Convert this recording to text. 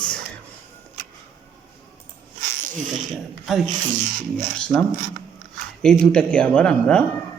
এটাকে আরেকটু নিচে নিয়ে আসলাম। এই দুটাকে আবার আমরা